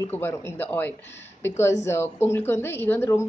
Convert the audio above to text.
வரும் இந்த oil. Because உங்களுக்கு வந்து இது வந்து ரொம்ப